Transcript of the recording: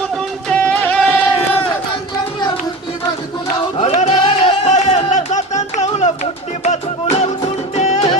స్వతంత్రంలో పుట్టి బతుకులవుతుంటే.